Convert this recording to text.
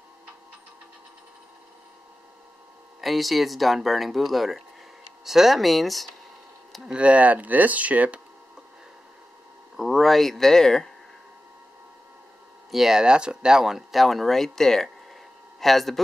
And you see it's done burning bootloader. So that means that this chip right there, yeah, that's what that one right there, has the